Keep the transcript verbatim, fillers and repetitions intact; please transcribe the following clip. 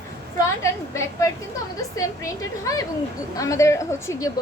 Front and back part কিন্তু আমাদের same printed হয় এবং আমাদের হচ্ছে গিয়ে।